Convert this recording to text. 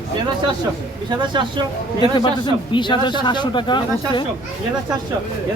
20,700, 20,700। দেখতে পাচ্ছেন 20,700 টাকা উঠছে। 20,700।